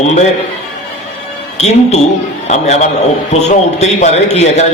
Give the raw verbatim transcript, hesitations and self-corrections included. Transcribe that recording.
কমবে। কিন্তু আমি আবার প্রশ্ন উঠতেই পারে কি এখানে।